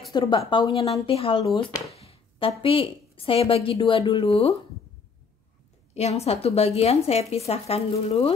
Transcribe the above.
Tekstur bakpaunya nanti halus, tapi saya bagi dua dulu. Yang satu bagian saya pisahkan dulu.